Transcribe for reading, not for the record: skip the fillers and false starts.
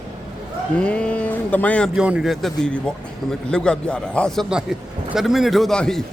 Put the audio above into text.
ဟွန်းသမိုင်းကပြောနေတဲ့သက်သေတွေပေါ့။လောက်ကပြတာဟာ7 7မိနစ်ထိုးသွားပြီ။